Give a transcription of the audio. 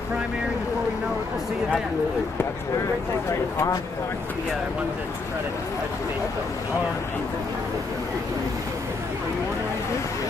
Primary before we know it. We'll see you then. Absolutely. Absolutely. All right, take care. Yeah, I wanted to try to touch base with the You want to this?